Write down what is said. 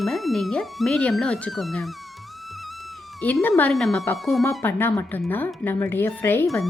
நீங்கள் மீடியமில் வச்சுக்கோங்க. இந்த மாதிரி நம்ம பக்குவமாக பண்ணால் மட்டும்தான் நம்மளுடைய ஃப்ரை.